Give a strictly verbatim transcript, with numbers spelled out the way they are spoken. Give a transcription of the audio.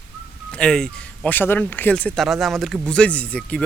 এই অসাধারণ খেলছে। তারা যে আমাদেরকে বুঝাই দিয়েছে কীভাবে।